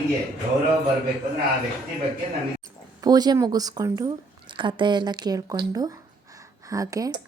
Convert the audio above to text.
ಗೌರವ ಬರಬೇಕು ಅಂದ್ರೆ ಆ ವ್ಯಕ್ತಿ ಬಗ್ಗೆ ನಮಗೆ. ಪೂಜೆ ಮುಗಿಸ್ಕೊಂಡು ಕತೆ ಎಲ್ಲ ಕೇಳಿಕೊಂಡು ಹಾಗೆ.